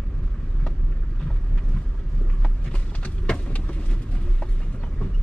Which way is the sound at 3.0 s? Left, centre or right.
Left.